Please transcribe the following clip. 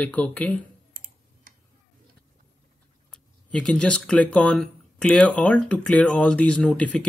Click OK. You can just click on clear all to clear all these notifications.